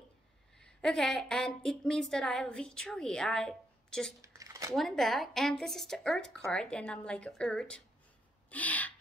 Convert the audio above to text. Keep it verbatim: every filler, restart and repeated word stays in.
Okay, and it means that I have victory. I just went back, and this is the Earth card, and I'm like Earth.